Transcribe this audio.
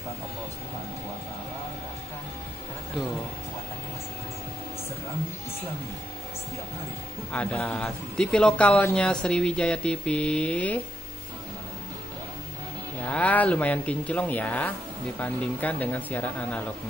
Allah Subhanahu wa Ta'ala. Tuh. Serambi Islami setiap hari. Ada TV lokalnya Sriwijaya TV. Ya, lumayan kinclong ya dibandingkan dengan siaran analognya.